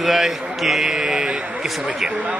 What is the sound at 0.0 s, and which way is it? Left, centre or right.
A man's voice, centre.